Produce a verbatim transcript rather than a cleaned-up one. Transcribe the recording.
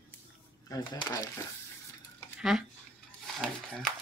ไปไปไปค่ะ ฮะ ไปค่ะ